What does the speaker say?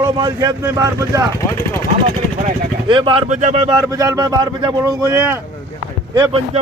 માલ છે જ નહીં. 12.50. એ 12.50 ભાઈ, 12.50 ભાઈ, 12.50 બોલો કોને? એ 55.